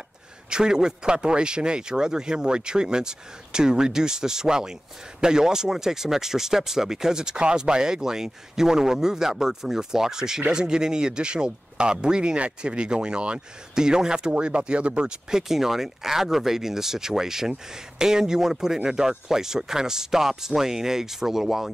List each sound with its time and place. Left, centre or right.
0.5 s speech: centre
15.4 s speech: centre